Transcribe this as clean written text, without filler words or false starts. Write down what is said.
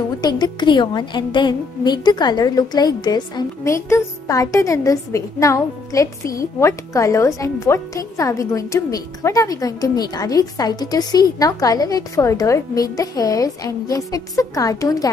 Take the crayon and then make the color look like this and make this pattern in this way. Now let's see what colors and what things are we going to make. What are we going to make? Are you excited to see? Now color it further, make the hairs, and yes, it's a cartoon.